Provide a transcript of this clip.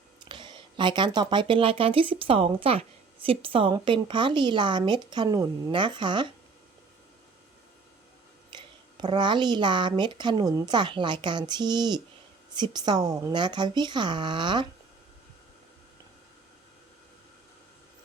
รายการต่อไปเป็นรายการที่ 12จ้ะ12 เป็นพระลีลาเม็ดขนุนนะคะ พระลีลาเม็ดขนุนจ้ะรายการที่ 12 นะคะพี่ขา